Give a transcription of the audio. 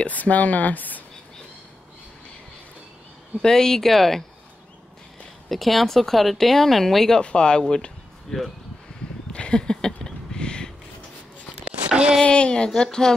It smell nice. There you go. The council cut it down and we got firewood. Yeah. Yay, I got to have